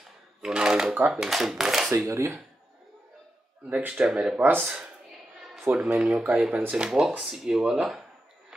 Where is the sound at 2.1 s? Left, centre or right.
Right.